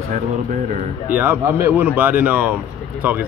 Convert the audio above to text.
Head a little bit, or? Yeah, I met with him, but I didn't talk his